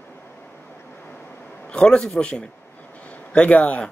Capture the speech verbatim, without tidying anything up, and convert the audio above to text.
יכול להוסיף לו שמן. רגע.